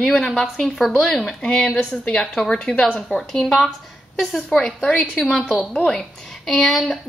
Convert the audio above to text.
Review and unboxing for Bloom, and this is the October 2014 box. This is for a 32-month-old boy, and